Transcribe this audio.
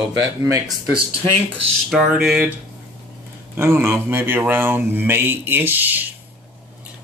That makes this tank started, I don't know, maybe around May-ish.